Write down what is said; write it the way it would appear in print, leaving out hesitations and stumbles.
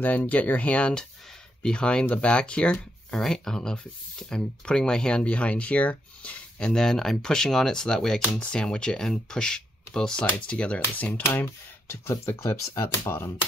Then get your hand behind the back here. All right, I don't know if I'm putting my hand behind here, and then I'm pushing on it so that way I can sandwich it and push both sides together at the same time to clip the clips at the bottom.